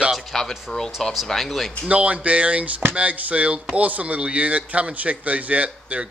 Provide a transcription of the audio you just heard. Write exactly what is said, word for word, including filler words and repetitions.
Got you covered for all types of angling. Nine bearings, mag sealed, awesome little unit. Come and check these out. They're a